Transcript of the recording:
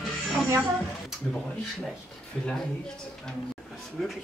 Komm her. Mir bei euch schlecht. Vielleicht, ist wirklich.